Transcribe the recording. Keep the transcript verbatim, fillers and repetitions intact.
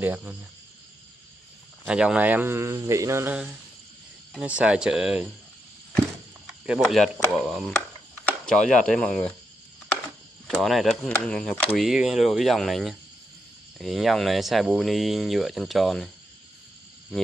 Đẹp luôn nha. À, dòng này em nghĩ nó nó, nó xài trợ cái bộ giật của chó giật đấy mọi người. Chó này rất là quý đối với dòng này nha. Thì dòng này xài bù ni nhựa tròn tròn này.